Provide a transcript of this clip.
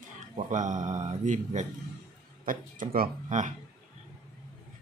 Hoặc là ghim-tech.com ha.